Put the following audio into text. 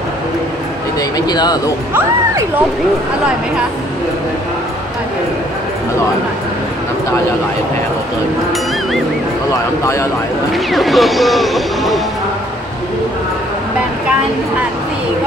เด็กๆไม่กินแล้วเหรอลูก อ้ายลบอร่อยไหมคะ อร่อย น้ำตาจะไหลแพงเหลือเกิน อร่อยน้ำตาจะไหลเลย แบ่งกันหารสี่ก็